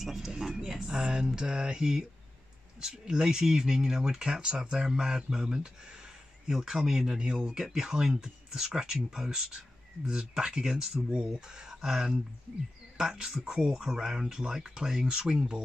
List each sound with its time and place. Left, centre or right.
0.0 s speech: centre; by 7.5 s right
7.5 s speech: centre